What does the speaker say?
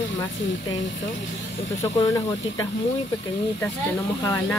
Más intenso. Empezó con unas gotitas muy pequeñitas que no mojaban nada.